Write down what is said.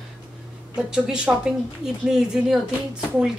बच्चों की शॉपिंग इतनी इजी नहीं होती, स्कूल।